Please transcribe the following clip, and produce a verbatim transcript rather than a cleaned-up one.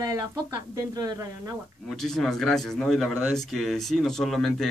De la Foca dentro de Radio Anáhuac. Muchísimas gracias, ¿no? Y la verdad es que sí, no solamente